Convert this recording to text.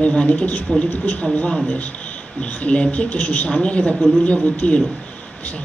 Μεβανί και τους πολίτικους χαλβάδες, μαχλέπια και σουσάμια για τα κουλούρια βουτύρου.